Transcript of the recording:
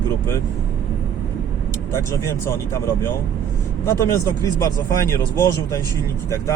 Grupy. Także wiem, co oni tam robią. Natomiast no, Chris bardzo fajnie rozłożył ten silnik i tak dalej.